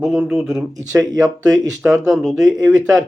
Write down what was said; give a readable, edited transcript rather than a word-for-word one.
Bulunduğu durum, yaptığı işlerden dolayı evi terk